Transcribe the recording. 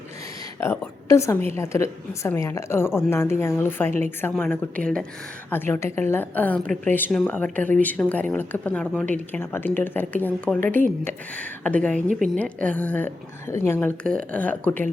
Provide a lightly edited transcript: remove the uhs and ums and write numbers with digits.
ഒട്ടും സമയമില്ലാത്തൊരു സമയമാണ്. 1-ാം തീയതി ഞങ്ങൾ ഫൈനൽ എക്സാമാണ് കുട്ടികളുടെ. അതിലോട്ടേക്കുള്ള പ്രിപ്പറേഷനും അവരുടെ റിവിഷനും കാര്യങ്ങളൊക്കെ ഇപ്പോൾ നടന്നുകൊണ്ടിരിക്കുകയാണ്. അപ്പോൾ അതിന്റെ ഒരു തിരക്ക് ഞങ്ങൾക്ക് ഓൾറെഡി ഉണ്ട്. അത് കഴിഞ്ഞ് പിന്നെ ഞങ്ങൾക്ക് കുട്ടികളുടെ.